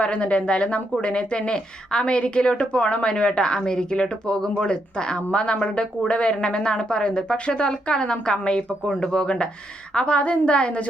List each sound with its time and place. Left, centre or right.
0.0 s a woman's voice: left